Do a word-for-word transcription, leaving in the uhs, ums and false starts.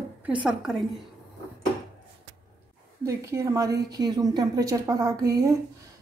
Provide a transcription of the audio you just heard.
फिर सर्व करेंगे। देखिए हमारी खीर रूम टेम्परेचर पर आ गई है।